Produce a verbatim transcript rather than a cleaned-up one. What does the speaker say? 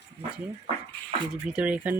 এই যে এই যে ভিতরে এখানে।